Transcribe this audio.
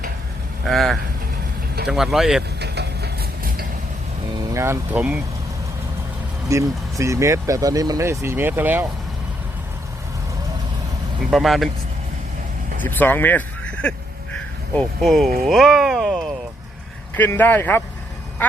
จังหวัดร้อยเอ็ด งานถม ดิน 4 เมตร แต่ตอนนี้มันไม่ใช่4 เมตรแล้ว มันประมาณเป็น 12 เมตร โอ้โห ขึ้นได้ครับ